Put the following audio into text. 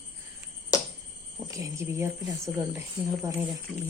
Okay, എനിക്ക് വിയർപ്പിന്റെ അസുഖമുണ്ട്. നിങ്ങൾ പറഞ്ഞില്ല.